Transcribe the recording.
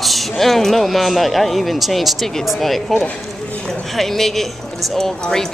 I don't know, Mom. Like, I even changed tickets. Like, hold on. I ain't make it, but it's all gravy.